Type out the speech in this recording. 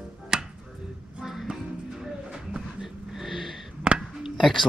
Excellent.